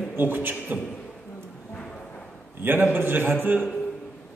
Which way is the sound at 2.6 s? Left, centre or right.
Right.